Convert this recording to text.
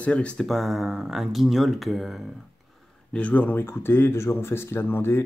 Et que c'était pas un guignol, que les joueurs l'ont écouté, les joueurs ont fait ce qu'il a demandé.